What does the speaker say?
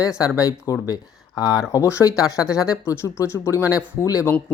Survive করবে। আর অবশ্যই তার সাথে সাথে প্রচুর প্রচুর পরিমাণে ফুল এবং